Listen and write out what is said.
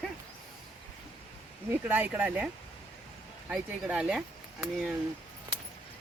मी इकडं आईकडं आल्या, आईच्या इकडं आल्या आणि.